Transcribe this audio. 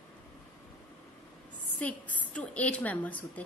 6 to 8 members होते हैं।